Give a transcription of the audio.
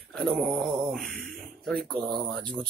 どうも、トリッコの自己。